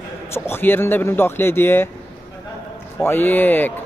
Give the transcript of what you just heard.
Çox yerində bir müdaxilə idi. Faiq.